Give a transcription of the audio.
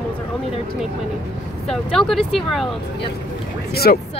Are only there to make money. So don't go to SeaWorld. Yep. So.